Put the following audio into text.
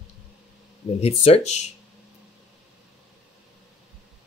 Then hit search.